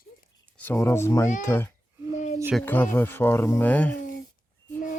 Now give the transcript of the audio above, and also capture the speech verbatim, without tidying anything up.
Są rozmaite ciekawe formy.